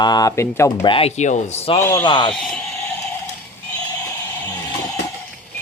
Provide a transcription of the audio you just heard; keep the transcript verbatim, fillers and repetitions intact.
เป็นเจ้าแบรคิโอซอรัส